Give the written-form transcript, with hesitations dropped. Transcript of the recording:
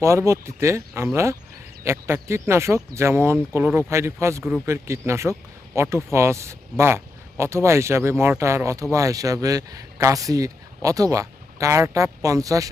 পরবর্তীতে আমরা একটা কীটনাশক, যেমন ক্লোরোপাইরিফস গ্রুপের কীটনাশক অটোফস বা অথবা হিসাবে মর্টার অথবা হিসাবে কাসির অথবা কার্টাপ 50